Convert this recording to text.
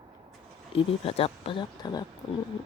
입이 바작바작 다가고는.